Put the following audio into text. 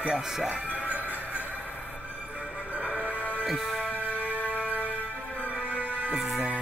Biasa.